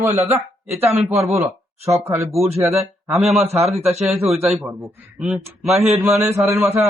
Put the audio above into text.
বললা যা, এটা আমি পড়বো না, সব খালি ভুল শিখা দেয়। আমি আমার স্যার দিতে সে ওইটাই পড়বো। My head মানে স্যারের মাথা।